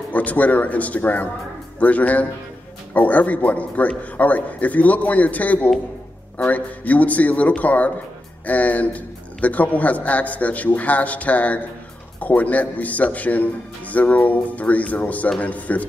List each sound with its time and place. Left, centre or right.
0.1 s a man's voice: left